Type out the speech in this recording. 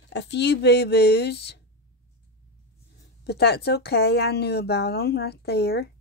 A few boo-boos, but that's okay. I knew about them right there.